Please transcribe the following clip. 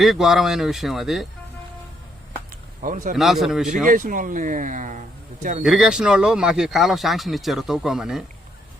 ఘోరమైన విషయం అది. అవును సార్, వినాల్సిన విషయం. ఇరిగేషన్ వాళ్ళని ఇరిగేషన్ వాళ్ళు మాకు ఈ కాలువ శాంక్షన్ ఇచ్చారు తవ్వుకోమని.